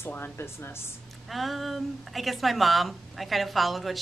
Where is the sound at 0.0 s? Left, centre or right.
Left.